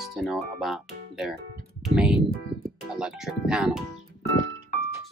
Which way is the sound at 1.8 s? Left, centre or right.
Centre.